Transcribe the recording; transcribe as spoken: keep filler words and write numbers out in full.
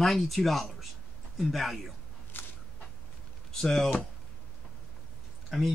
ninety-two dollars in value. So, I mean,